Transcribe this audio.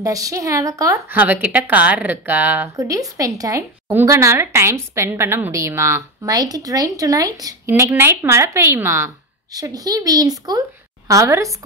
Does she have a car? அவகிட்ட car இருக்கா? Could you spend time? உங்களால time spend பண்ண முடியுமா? Might it rain tonight? இன்னைக்கு நைட் மழை பெய்யுமா? Should he be in school? Our.